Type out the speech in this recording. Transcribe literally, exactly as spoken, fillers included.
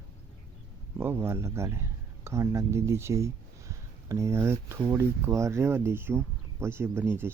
બહુ વાર લગાડે. ખાંડ નાખી દીધી છે અને હવે થોડીક વાર રહેવા દઈશું, પછી બની જશે.